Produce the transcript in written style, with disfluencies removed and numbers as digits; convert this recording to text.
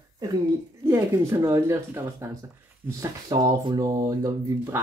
E quindi direi che mi sono divertito abbastanza. Il saxofono, il vibrato.